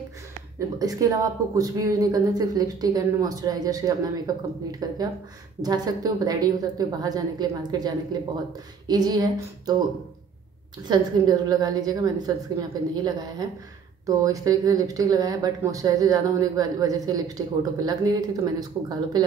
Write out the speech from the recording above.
इसके अलावा आपको कुछ भी यूज नहीं करना, सिर्फ lipstick and moisturiser से अपना मेकअप कंप्लीट करके आप जा सकते हो, रेडी हो सकते हो बाहर जाने के लिए, मार्केट जाने के लिए बहुत ईजी है। तो सनस्क्रीन ज़रूर लगा लीजिएगा, मैंने सनस्क्रीन यहाँ पे नहीं लगाया है। तो इस तरीके से लिपस्टिक लगाया है, बट मॉइस्चराइज़र ज़्यादा होने की वजह से लिपस्टिक होठों पे लग नहीं रही थी, तो मैंने उसको गालों पे।